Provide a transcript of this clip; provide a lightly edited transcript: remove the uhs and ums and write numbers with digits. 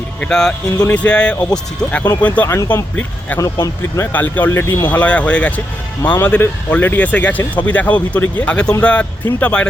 এটা ইন্দোনেশিয়ায় অবস্থিত। এখনও পর্যন্ত আনকমপ্লিট, এখনও কমপ্লিট নয়। কালকে অলরেডি মহালয়া হয়ে গেছে, মা আমাদের অলরেডি এসে গেছেন, সবই দেখাবো ভিতরে গিয়ে। আগে তোমরা থিমটা বাইরে।